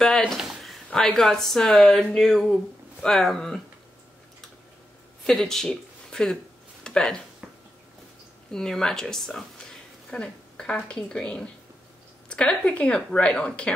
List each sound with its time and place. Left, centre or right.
0.0 s a woman's voice: centre
0.4 s a sound: centre
0.9 s a woman's voice: centre
5.2 s speech: centre
5.7 s a sound: centre
8.5 s a woman's voice: centre